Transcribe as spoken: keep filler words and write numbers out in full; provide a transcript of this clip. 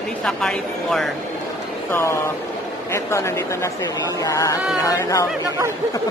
Sa Carrefour. So, eto, nandito na si Ria. Sila.